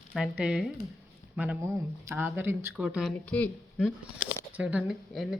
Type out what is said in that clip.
అంటే మనము ఆదరించుకోవటానికి చూడండి ఎన్ని.